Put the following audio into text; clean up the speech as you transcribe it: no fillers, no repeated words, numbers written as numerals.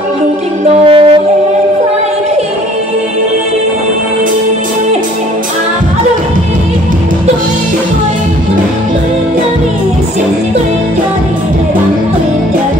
如今路会再去。啊，对对对，对著你的心，对著你的人，对著。